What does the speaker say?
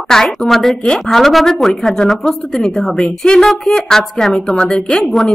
তাই তোমাদেরকে ভালোভাবে পরীক্ষার জন্য প্রস্তুতি নিতে হবে। সেই লক্ষ্যে আজকে আমি তোমাদেরকে গণিত।